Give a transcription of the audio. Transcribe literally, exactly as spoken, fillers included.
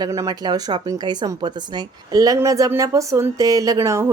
लग्न म्हटल्यावर शॉपिंग काही संपतच नाही. लग्न जमण्यापासून ते लग्न.